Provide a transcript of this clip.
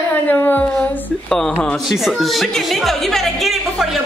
Uh-huh. Look at Nico. You better get it before your